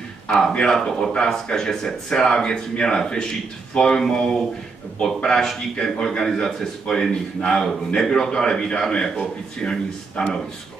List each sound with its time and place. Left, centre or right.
0.7 s a man's voice: centre